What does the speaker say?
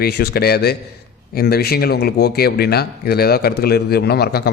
Issues கிடையாது. இந்த விஷயங்கள் உங்களுக்கு ஓகே அப்படின்னா, இதில் ஏதாவது கருத்துக்கள் இருக்குது அப்படின்னா மறக்காம.